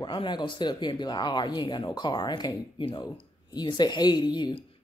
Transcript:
I'm not going to sit up here and be like, oh, you ain't got no car. I can't, you know, even say hey to you.